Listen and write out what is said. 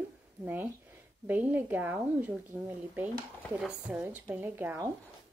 né? Bem legal, um joguinho ali bem interessante, bem legal.